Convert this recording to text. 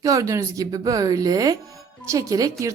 Gördüğünüz gibi böyle çekerek.